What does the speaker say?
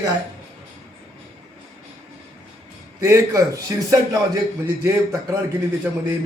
काय ते एक शिरसट नावाचे, म्हणजे जे तक्रार केली त्याच्यामध्ये.